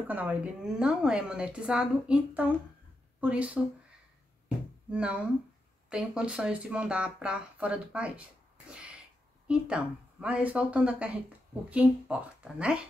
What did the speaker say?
O canal ele não é monetizado, então por isso não tenho condições de mandar para fora do país. Então, mas voltando a o que importa, né?